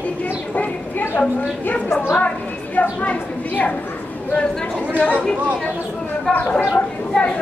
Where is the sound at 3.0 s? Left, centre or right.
Left.